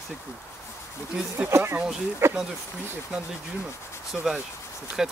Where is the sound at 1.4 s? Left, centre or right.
Right.